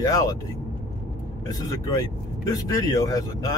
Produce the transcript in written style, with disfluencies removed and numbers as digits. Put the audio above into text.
Reality. This is a great, this video has a